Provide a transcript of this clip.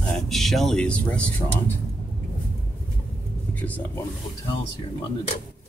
At Shelley's Restaurant, which is at one of the hotels here in London.